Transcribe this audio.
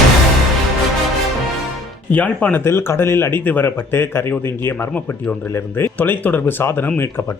யாழ்ப்பாணத்தில் கடலில் அடித்து வரப்பட்டு கரையொதுங்கிய மர்மப்பட்டி ஒன்றிலிருந்து தொலைத்தொடர்பு சாதனம் மீட்கப்பட்டுள்ளது.